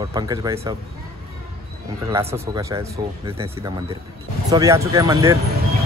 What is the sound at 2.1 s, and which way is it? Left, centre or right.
Speech, centre.